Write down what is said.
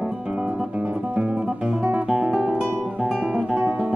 (no speech)